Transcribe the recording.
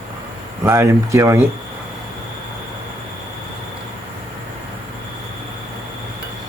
ลายเกลียวอย่างนี้